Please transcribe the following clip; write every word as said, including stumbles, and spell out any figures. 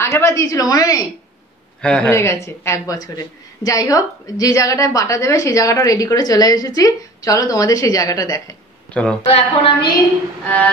আগেরবার দিয়েছিল মনে নেই? হ্যাঁ, ভুলে গেছে এক বছরে। যাই হোক, যে জায়গাটায় বাটা দেবে সেই জায়গাটা রেডি করে চলে এসেছি। চলো তোমাদের সেই জায়গাটা দেখাই। চলো। তো এখন আমি।